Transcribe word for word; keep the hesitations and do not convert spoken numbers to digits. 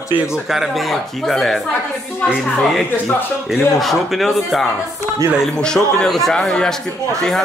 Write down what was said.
Pegou o cara bem aqui, galera. Ele veio aqui, ele murchou o pneu do carro. Mila, ele murchou o pneu do carro e acho que tem razão.